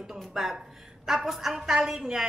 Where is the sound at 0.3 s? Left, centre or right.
Centre.